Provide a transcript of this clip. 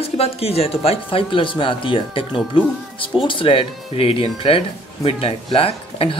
की बात की जाए तो बाइक 5 कलर्स में आती है, techno blue, sports red, radiant red, midnight black and.